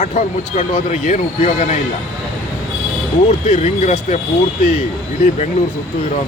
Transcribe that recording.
Hole ಮುಚ್ಕೊಂಡು ಹೋದ್ರೆ ಏನು ಉಪಯೋಗನೇ ಇಲ್ಲ. ಪೂರ್ತಿ ರಿಂಗ್ ರಸ್ತೆ, ಪೂರ್ತಿ ಇಡೀ ಬೆಂಗಳೂರು ಸುತ್ತು ಇರೋ.